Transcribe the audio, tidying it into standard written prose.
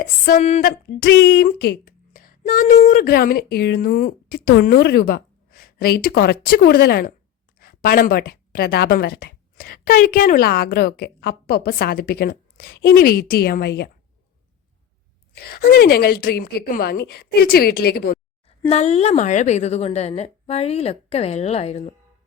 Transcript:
സ്വന്തം dream cake 400 ഗ്രാമിന് 790 രൂപ. റേറ്റ് കുറച്ച് കൂടുതലാണ്. പണം പോട്ടെ, പ്രതാപം വരട്ടെ. കഴിക്കാനുള്ള ആഗ്രഹമൊക്കെ അപ്പപ്പം സാധിപ്പിക്കണം. ഇനി വെയിറ്റ് ചെയ്യാൻ വയ്യ. അങ്ങനെ ഞങ്ങൾ ഡ്രീം കേക്കും വാങ്ങി തിരിച്ച് വീട്ടിലേക്ക് പോന്നു. നല്ല മഴ പെയ്തതുകൊണ്ട് തന്നെ വഴിയിലൊക്കെ വെള്ളമായിരുന്നു.